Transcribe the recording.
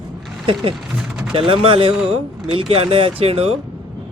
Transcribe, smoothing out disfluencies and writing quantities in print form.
చెల్లమ్మ లేవు, మిల్కీ అన్నయ్య వచ్చిండు.